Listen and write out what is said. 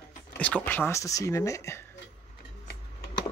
It's got plasticine in it.